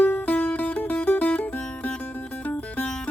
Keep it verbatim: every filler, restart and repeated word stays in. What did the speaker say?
(no speech)